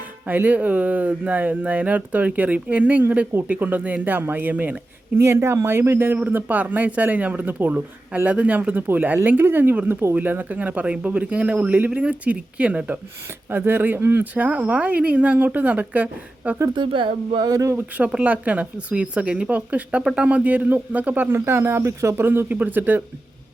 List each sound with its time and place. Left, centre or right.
0.3 s speech: right
4.5 s speech: right
5.1 s speech: right
6.3 s speech: right
13.5 s speech: right
17.4 s speech: right
17.7 s speech: right
22.3 s speech: right